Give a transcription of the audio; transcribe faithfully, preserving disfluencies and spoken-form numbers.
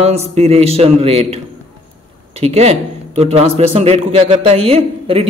Transpiration rate, ठीक है। तो ट्रांसपिरेशन रेट को क्या करता है ये?